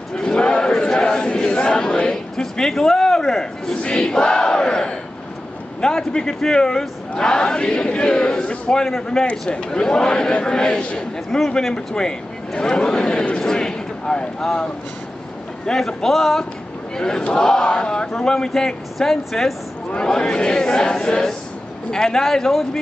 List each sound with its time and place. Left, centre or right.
0.1 s chant: centre
3.8 s battle cry: centre
5.8 s a man's voice: centre
13.4 s a sound: centre
15.6 s a man's voice: centre